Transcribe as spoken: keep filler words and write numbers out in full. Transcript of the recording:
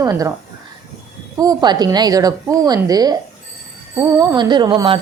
வந்துடும். பூ பார்த்திங்கன்னா இதோட பூ வந்து பூவும் வந்து ரொம்ப.